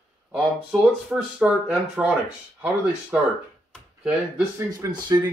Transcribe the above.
So let's first start Mtroniks. How do they start? Okay, this thing's been sitting